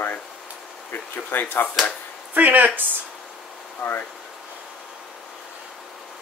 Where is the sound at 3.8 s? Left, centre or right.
Left.